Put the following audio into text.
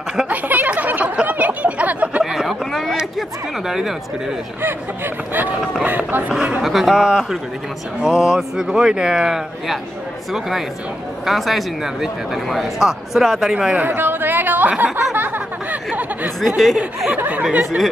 お好み焼きって、お好み焼きを作るの誰でも作れるでしょ。たこ焼きもくるくるできますよ。おー、すごいね。いや、すごくないですよ。関西人ならできて当たり前です。あ、それは当たり前なんだ。ドヤ顔ドヤ顔。うぜえ。これうぜえ。